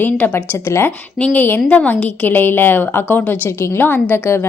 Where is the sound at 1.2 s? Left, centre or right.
Left.